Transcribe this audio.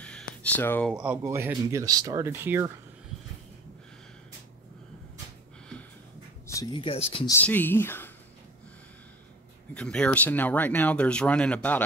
So I'll go ahead and get us started here so you guys can see in comparison. Now right now there's running about